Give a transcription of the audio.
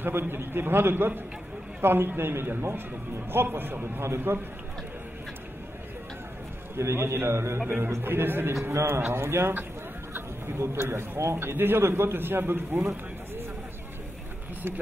Très bonne qualité, Brin de Côte, par nickname également, c'est donc une propre sœur de Brin de Côte, qui avait gagné le prix d'essai des poulains à Enghien, le prix d'Auteuil à Cran, et Désir de Côte aussi un Bucksboom, qui s'est